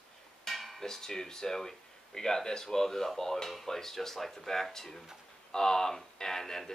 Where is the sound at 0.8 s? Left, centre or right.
Centre.